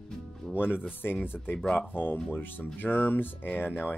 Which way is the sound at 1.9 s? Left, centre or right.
Left.